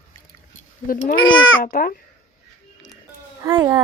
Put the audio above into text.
Good morning, Papa. Hi.